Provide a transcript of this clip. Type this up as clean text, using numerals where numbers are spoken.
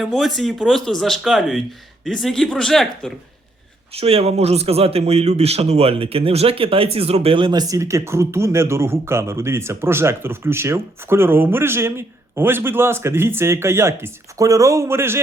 Емоції просто зашкалюють. Дивіться, який прожектор. Що я вам можу сказати, мої любі шанувальники? Невже китайці зробили настільки круту недорогу камеру? Дивіться, прожектор включив в кольоровому режимі. Ось, будь ласка, дивіться, яка якість. В кольоровому режимі.